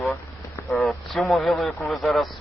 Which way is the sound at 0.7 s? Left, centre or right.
Centre.